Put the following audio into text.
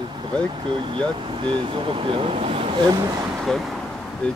Vrai qu'il y a des Européens qui aiment Trump et